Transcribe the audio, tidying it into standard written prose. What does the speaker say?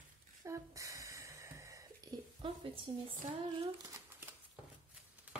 Hop. Et un petit message.